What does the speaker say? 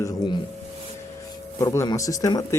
Гуму. Проблема систематична.